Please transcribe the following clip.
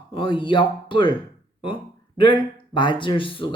역불 를 맞을 수가.